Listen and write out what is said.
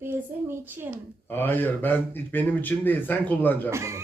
Bizim için. Hayır, benim için değil, sen kullanacaksın bunu.